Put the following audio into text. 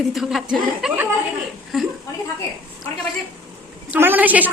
দিতে হবে রাত্রে। অনেকে থাকে, অনেকে আবার যে আমার মনে হয় শেষ।